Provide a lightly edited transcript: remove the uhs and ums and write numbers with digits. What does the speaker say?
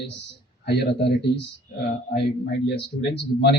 Higher authorities, my dear students, good morning.